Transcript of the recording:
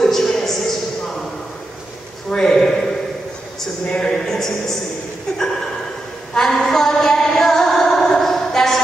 The transition from prayer to married intimacy. And forget love. That's